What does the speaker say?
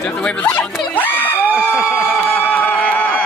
Do you have to wait for the song?